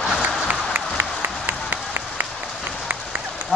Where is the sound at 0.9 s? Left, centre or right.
Right.